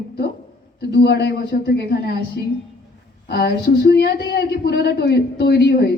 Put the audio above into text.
তো 2-2.5 বছর থেকে এখানে আসি। আর শুশুনিয়াতেই আর কি পুরোটা তৈরি হয়েছে।